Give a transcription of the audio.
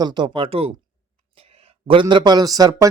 పాటు గురేంద్రపాలెం సర్పంచ్.